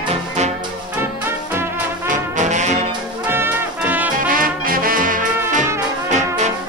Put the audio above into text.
(no speech)